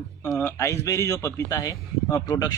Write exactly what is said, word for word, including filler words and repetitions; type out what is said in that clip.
आइसबेरी जो पपीता है, प्रोडक्शन।